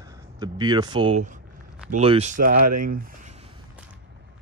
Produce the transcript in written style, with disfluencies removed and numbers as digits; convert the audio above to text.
The beautiful blue siding.